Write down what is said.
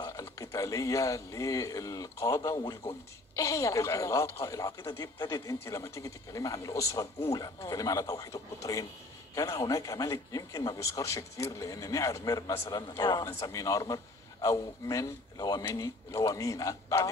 القتالية للقاده والجندي. إيه هي العقيدة؟ العقيدة دي ابتدت، انت لما تيجي تتكلمي عن الأسرة الأولى، تتكلمي على توحيد القطرين، كان هناك ملك يمكن ما بيذكرش كتير، لأن نعرمر مثلا اللي هو إحنا نسميه نارمر، أو من اللي هو ميني اللي هو مينا بعد.